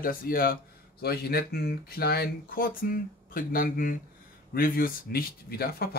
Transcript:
Dass ihr solche netten, kleinen, kurzen, prägnanten Reviews nicht wieder verpasst.